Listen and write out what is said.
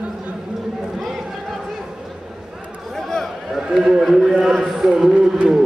Categoria absoluto.